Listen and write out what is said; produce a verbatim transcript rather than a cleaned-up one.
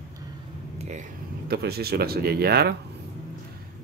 Oke, itu posisi sudah sejajar.